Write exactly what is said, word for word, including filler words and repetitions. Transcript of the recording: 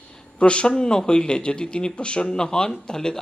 প্রসন্ন হইলে, যদি তিনি প্রসন্ন হন তাহলে।